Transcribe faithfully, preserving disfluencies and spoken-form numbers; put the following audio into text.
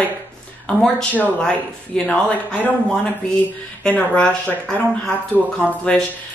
Like a more chill life, you know? Like I don't want to be in a rush. Like I don't have to accomplish.